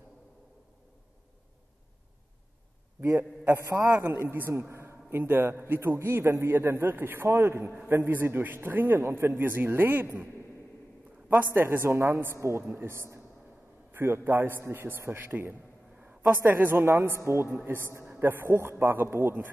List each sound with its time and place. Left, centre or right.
3.0 s a man's voice: right
7.2 s a man's voice: right
7.9 s a man's voice: right
11.5 s a man's voice: right
12.6 s a man's voice: right
16.0 s a sound: right
16.3 s a man's voice: right
17.6 s a man's voice: right
17.8 s a man's voice: right
18.2 s a man's voice: right